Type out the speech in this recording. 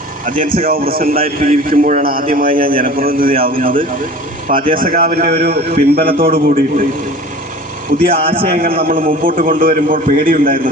അജയൻ സഖാവ് പ്രസിഡന്റായിട്ട് ഇരിക്കുമ്പോഴാണ് ആദ്യമായി ഞാൻ ജനപ്രതിനിധിയാവുന്നത്. അപ്പോൾ അജയൻ സഖാവിന്റെ ഒരു പിൻബലത്തോട് കൂടിയിട്ട് പുതിയ ആശയങ്ങൾ നമ്മൾ മുമ്പോട്ട് കൊണ്ടുവരുമ്പോൾ പേടിയുണ്ടായിരുന്നു.